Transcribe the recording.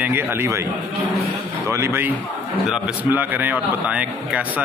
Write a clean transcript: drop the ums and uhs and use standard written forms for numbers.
लेंगे अली भाई। तो अली भाई ज़रा बिस्मिल्लाह करें और बताएं कैसा।